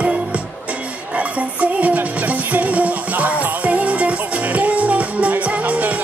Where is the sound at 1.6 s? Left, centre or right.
Right.